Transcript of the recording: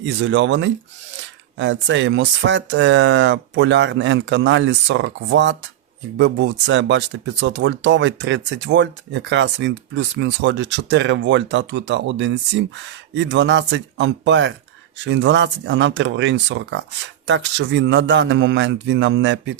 Ізольований. Це є MOSFET полярний N-каналі 40 Вт. Якби був це, бачите, 500 вольтовий, 30 вольт, якраз він плюс-мінус ходить 4 вольта, а тут 1,7 і 12 ампер. Що він 12, а нам треба в районі 40. Так що він на даний момент він нам не підходить.